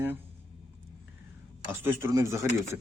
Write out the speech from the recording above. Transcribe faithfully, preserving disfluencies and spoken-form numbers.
А з тої сторони взагалі оце.